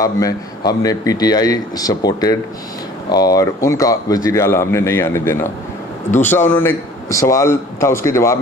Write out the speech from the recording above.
में हमने PTI supported और उनका वज़ीर आला हमने नहीं आने देना। दूसरा उन्होंने सवाल था, उसके जवाब।